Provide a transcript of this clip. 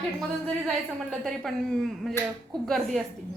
मार्केटमधून जरी जायचं म्हणलं तरी पण म्हणजे खूप गर्दी असते.